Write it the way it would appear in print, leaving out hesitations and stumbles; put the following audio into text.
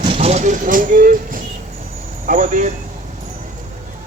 আমাদের সঙ্গে আমাদের।